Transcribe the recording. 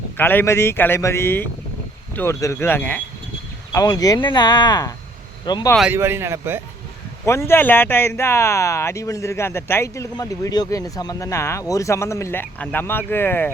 கலைமதி கலைமதிட்டு ஒருத்தர் இருக்கிறாங்க. அவங்களுக்கு என்னென்னா ரொம்ப அறிவாளி நினப்பு. கொஞ்சம் லேட்டாக இருந்தால் அடி விழுந்திருக்கு. அந்த டைட்டிலுக்கும் அந்த வீடியோக்கும் என்ன சம்மந்தம்னா ஒரு சம்மந்தம் இல்லை. அந்த அம்மாவுக்கு.